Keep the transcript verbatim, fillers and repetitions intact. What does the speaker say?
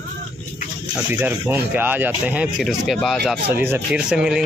अब इधर घूम के आ जाते हैं, फिर उसके बाद आप सभी से फिर से मिलेंगे।